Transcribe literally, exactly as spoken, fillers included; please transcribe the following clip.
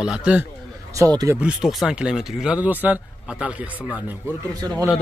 Holati soatiga bir yuz to'qson kilometr yuradi do'stlar. Patalka qismlarini ham ko'rib turibsizlar holati.